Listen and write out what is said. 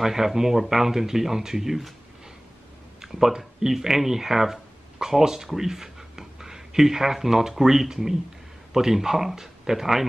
I have more abundantly unto you. But if any have caused grief, he hath not grieved me, but in part, that I